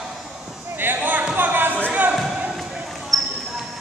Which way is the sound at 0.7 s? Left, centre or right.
Right.